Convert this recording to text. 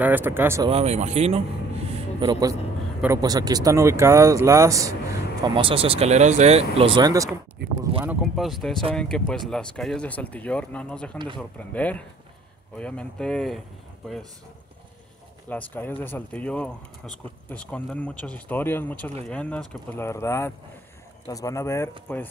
Esta casa, va, me imagino. Pero pues aquí están ubicadas las famosas escaleras de los duendes. Y pues bueno, compas, ustedes saben que pues las calles de Saltillo no nos dejan de sorprender. Obviamente, pues las calles de Saltillo esconden muchas historias, muchas leyendas que pues la verdad las van a ver pues.